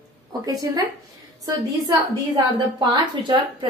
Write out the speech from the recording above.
Okay children, so these are the parts which are present.